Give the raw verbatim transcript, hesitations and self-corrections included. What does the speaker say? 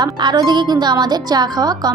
আর ওদিকে কিন্তু আমাদের চা খাওয়া কম।